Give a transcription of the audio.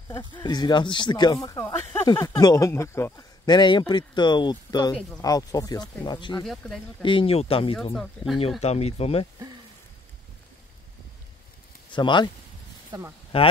Извинявам се, че така. Нова махала. Нова махала. Не, имам пред от София идвам. А, от София. Значи. А вие откъде идвате? И ние оттам идваме. И ние оттам идваме. Сама ли? Сама.